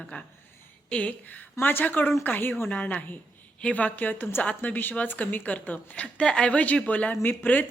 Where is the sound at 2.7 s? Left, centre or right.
Left.